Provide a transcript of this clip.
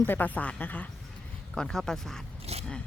ไปปราสาทนะคะ ก่อนเข้าปราสาท